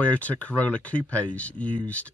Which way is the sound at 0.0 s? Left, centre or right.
Left.